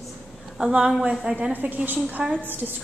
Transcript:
Along with identification cards,